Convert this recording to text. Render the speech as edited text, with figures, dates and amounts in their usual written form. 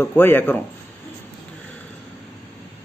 తక్కువ ఎకరం.